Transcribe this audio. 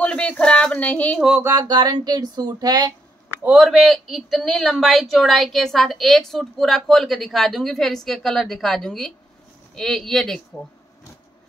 बिल्कुल भी खराब नहीं होगा, गारंटीड सूट है। और वे इतनी लंबाई चौड़ाई के साथ एक सूट पूरा खोल के दिखा दूंगी, फिर इसके कलर दिखा दूंगी। ये देखो।